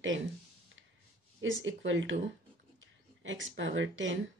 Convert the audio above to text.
10 is equal to x power 10.